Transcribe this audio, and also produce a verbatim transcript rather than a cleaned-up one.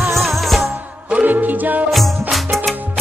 ओ वेखी जाओ।